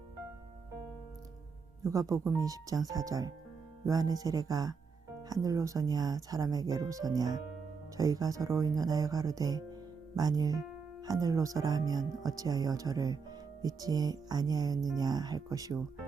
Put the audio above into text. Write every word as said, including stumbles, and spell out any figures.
누가복음 이십 장 사 절. 요한의 세례가 하늘로서냐 사람에게로서냐. 저희가 서로 의논하여 가로되 만일 하늘로서라 하면 어찌하여 저를 믿지 아니하였느냐 할 것이요.